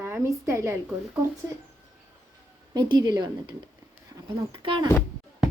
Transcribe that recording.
Ami style ആൽക്കോയിൽ കുറച്ച് material വന്നിട്ടുണ്ട്. അപ്പോൾ നമുക്ക് കാണാം.